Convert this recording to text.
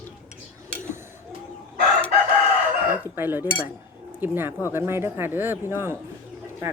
เดี๋ยวสิไปเลยได้อบัดคลิปหน้าพ้อกันใหม่เด้อค่ะเด้อพี่น้อง